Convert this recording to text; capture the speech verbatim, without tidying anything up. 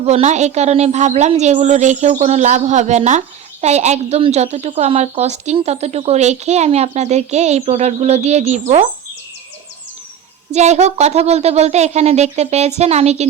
না, এ কারণে ভাবলাম যে এগুলো রেখেও কোনো লাভ হবে না, তাই একদম যতটুকু আমার কস্টিং ততটুকু রেখে আমি আপনাদেরকে এই প্রোডাক্টগুলো দিয়ে দিব। যাই হোক, কথা বলতে বলতে এখানে দেখতে পেয়েছেন আমি কিন্তু।